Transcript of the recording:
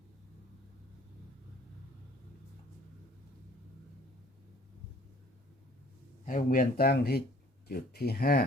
ให้วงเวียนตั้งที่จุดที่